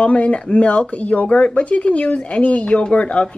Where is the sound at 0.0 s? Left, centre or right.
Left.